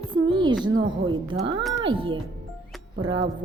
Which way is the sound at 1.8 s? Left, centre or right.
Centre.